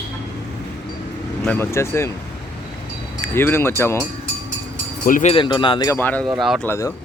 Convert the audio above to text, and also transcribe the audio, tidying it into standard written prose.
మేము వచ్చేసి ఈవినింగ్ వచ్చాము. కుల్ఫీ తింటున్నా, అందుకే మాటలు కూడా రావట్లేదు.